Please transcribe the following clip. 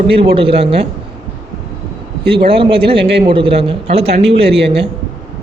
நீர் போட்டுருக்குறாங்க. இது கொடாரம் பார்த்தீங்கன்னா வெங்காயம் போட்டுருக்குறாங்க. நல்லா தண்ணி உள்ள ஏரியாங்க.